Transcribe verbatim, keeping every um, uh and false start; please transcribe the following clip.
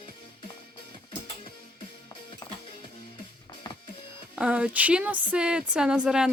Е, Чиноси, це Назарена.